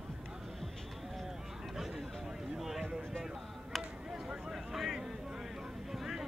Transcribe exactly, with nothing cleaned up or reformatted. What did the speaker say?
You know what I love about it?